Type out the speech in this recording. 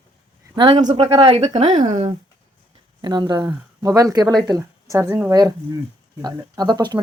ನನಗನ್ಸೋ ಪ್ರಕಾರ ಇದಕ್ಕನ ಏನಂದ್ರೆ mobile cable ಐತಿಲ್ಲ, charging wire, ಅದ ಫಸ್ಟ್.